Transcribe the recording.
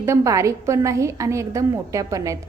एकदम बारीक पण नाही आणि एकदम मोठ्या पण नाहीत.